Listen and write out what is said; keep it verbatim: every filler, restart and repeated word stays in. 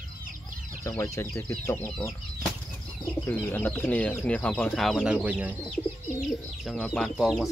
អត់ចង់វាយចេញទេគឺទុកបងប្អូនគឺអាណិតគ្នាគ្នាខំប្រឹងហៅមកនៅវិញហើយអញ្ចឹងឲ្យបានពងមក។